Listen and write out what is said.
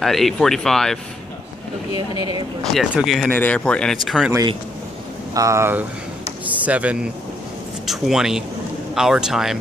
At 8:45. Tokyo Haneda Airport. Yeah, Tokyo Haneda Airport, and it's currently 7:20 our time.